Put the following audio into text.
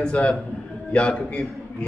है या क्योंकि।